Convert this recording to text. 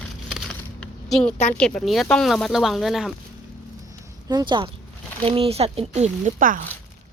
จริงการเก็บแบบนี้ก็ต้องระมัดระวังด้วยนะครับ เนื่องจากจะมีสัตว์อื่น ๆ หรือเปล่า